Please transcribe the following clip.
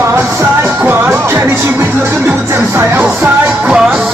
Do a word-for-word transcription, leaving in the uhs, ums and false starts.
ซ้ายขวาแค่ในชีวิตเราก็ดูแจ่มใสเอาซ้ายขวา。